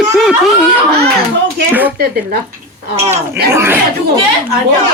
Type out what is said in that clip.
롯데 들라. 두 개? 아니야.